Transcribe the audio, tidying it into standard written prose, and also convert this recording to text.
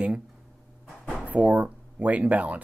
For weight and balance.